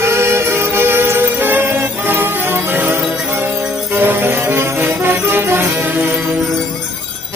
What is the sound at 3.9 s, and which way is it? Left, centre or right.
Music, right.